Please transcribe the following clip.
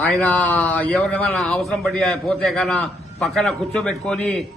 ఆయన ఎవరేమైనా అవసరం పడి పోతే కన్నా పక్కన కూర్చోబెట్టుకొని.